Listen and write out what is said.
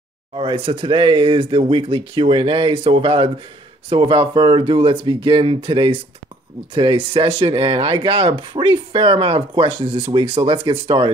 All right, so today is the weekly Q&A. So without further ado, let's begin today's session. And I got a pretty fair amount of questions this week, so let's get started.